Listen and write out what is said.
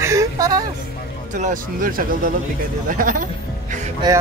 Thoda sundor shakal to olop dikhai dia.